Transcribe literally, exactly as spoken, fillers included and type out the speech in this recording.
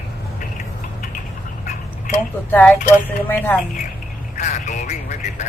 โค้งสุดท้ายตัวซื้อไม่ทัน ห้าตัววิ่งไม่ผิดนะ